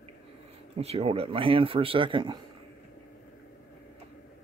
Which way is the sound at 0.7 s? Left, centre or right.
Right.